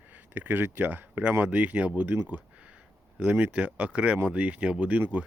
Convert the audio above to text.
Таке життя. Прямо до їхнього будинку. Замітьте, окремо до їхнього будинку.